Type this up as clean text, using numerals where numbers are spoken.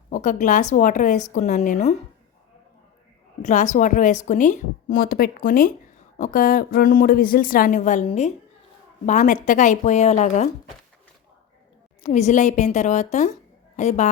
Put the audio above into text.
ఒక glass water వేసుకున్నాను నేను. గ్లాస్ వాటర్ వేసుకుని మూత పెట్టుకుని ఒక 2-3 విజిల్స్ రానివ్వాలండి, బాగా మెత్తగా అయిపోయేలాగా. విజిల్ అయిపోయిన తర్వాత అది బాగా.